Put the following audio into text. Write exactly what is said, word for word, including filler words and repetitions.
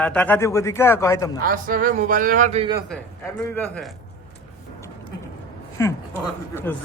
টাকা দিব দিকা কহাইতাম না। আশরাফে মোবাইলের ঠিক আছে, এমনি আছে।